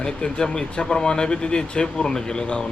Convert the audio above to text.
आणि त्यांच्या इच्छाप्रमाणे बी त्याची इच्छाही पूर्ण केलं.